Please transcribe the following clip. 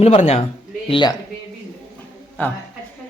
പറഞ്ഞാ ഇല്ല. ആ.